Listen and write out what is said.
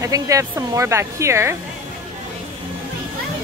I think they have some more back here.